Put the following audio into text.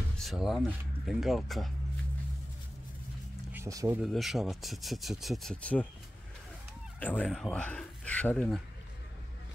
Salame, bengalka. Šta se ovdje dešava? C, C, C, C, C, C. Evo je ova šarena.